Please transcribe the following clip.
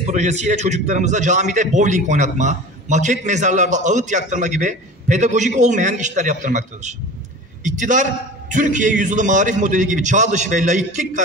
Projesiyle çocuklarımıza camide bowling oynatma, maket mezarlarda ağıt yaktırma gibi pedagojik olmayan işler yaptırmaktadır. İktidar, Türkiye Yüzyılı Maarif Modeli gibi çağ dışı ve laiklik